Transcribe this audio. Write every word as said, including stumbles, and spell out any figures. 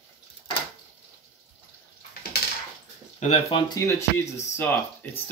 Now that Fontina cheese is soft. It's